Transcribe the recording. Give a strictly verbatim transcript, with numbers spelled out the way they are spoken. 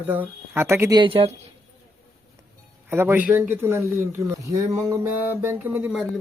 आता किती यायच्यात आता पैसे? बँकेतून आणली एंट्री, हे मग म्या बँकेमध्ये मारली.